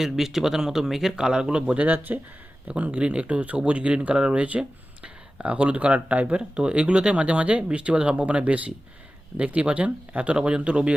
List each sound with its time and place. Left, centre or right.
0.0 s speech: centre; by 1.8 s right
1.8 s speech: right
2.6 s speech: right